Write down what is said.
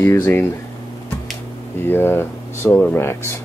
Using the SolarMax.